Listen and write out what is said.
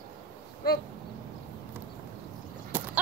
Men.